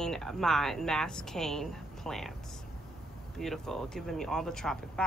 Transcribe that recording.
My Masquinongy plants. Beautiful, giving me all the tropic vibes.